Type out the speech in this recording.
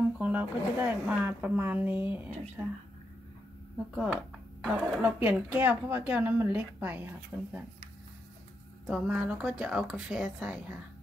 ของเราก็จะได้มาประมาณนี้นะคะ แล้วก็เราเปลี่ยนแก้วเพราะว่าแก้วนั้นมันเล็กไปค่ะเพื่อนๆ ต่อมาเราก็จะเอากาแฟใส่ค่ะ